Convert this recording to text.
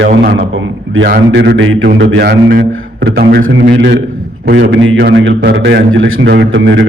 അറിയാവുന്നതാണ്. അപ്പം ധ്യാനിന്റെ ഒരു ഡേറ്റ് ഉണ്ട്. ധ്യാനിന് ഒരു തമിഴ് സിനിമയിൽ പോയി അഭിനയിക്കുകയാണെങ്കിൽ പെർ ഡേ 5 ലക്ഷം രൂപ കിട്ടുന്ന ഒരു